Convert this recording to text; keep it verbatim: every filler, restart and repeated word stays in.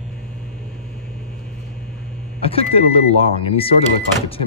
I cooked it a little long and he sort of looked like a